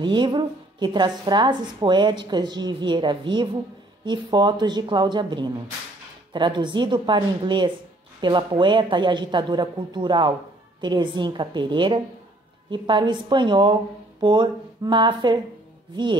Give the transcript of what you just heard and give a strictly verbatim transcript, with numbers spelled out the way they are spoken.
Livro que traz frases poéticas de Vieira Vivo e fotos de Cláudia Brino. Traduzido para o inglês pela poeta e agitadora cultural Terezinka Pereira e para o espanhol por Mafer Vieira.